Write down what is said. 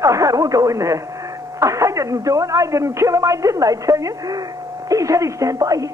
All right, we'll go in there. I didn't do it. I didn't kill him. I didn't, I tell you. He said he'd stand by.